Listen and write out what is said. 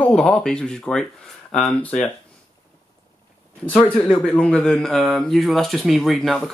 Got all the harpies, which is great. So yeah. Sorry it took a little bit longer than usual. That's just me reading out the